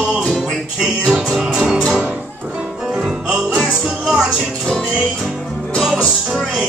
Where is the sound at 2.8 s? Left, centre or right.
Centre.